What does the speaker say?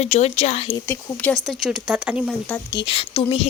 जज जे आहे ते खूप जास्त चिडतात आणि म्हणतात की तुम्ही हे.